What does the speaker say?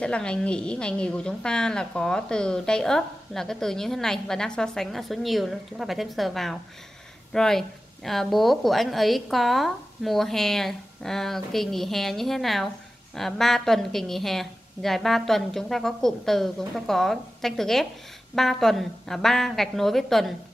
Sẽ là ngày nghỉ. Ngày nghỉ của chúng ta là có từ day off, là cái từ như thế này và đang so sánh là số nhiều, chúng ta phải thêm s vào. Rồi, bố của anh ấy có mùa hè, kỳ nghỉ hè như thế nào? 3 tuần kỳ nghỉ hè dài 3 tuần. Chúng ta có cụm từ, chúng ta có danh từ ghép 3 tuần, 3 gạch nối với tuần.